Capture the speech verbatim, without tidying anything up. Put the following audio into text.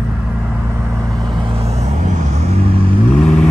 (no speech)